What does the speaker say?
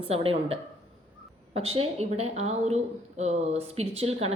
അവിടെ ഉണ്ട്. പക്ഷേ ഇവിടെ ആ ഒരു സ്പിരിച്വൽ.